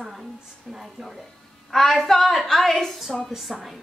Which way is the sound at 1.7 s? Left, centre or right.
Centre.